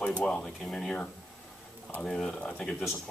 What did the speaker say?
Played well. They came in here. They had, I think, a disappointing.